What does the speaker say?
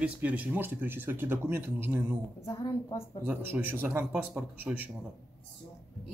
Весь перечень можете перечислить, какие документы нужны? Ну, Загранпаспорт. Что еще? Загранпаспорт, что еще надо? Все.